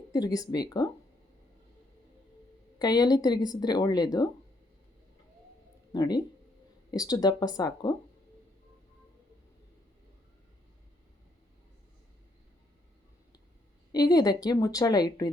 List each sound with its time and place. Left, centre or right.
0.1 s speech: centre
2.7 s speech: centre
5.9 s speech: centre
13.9 s speech: centre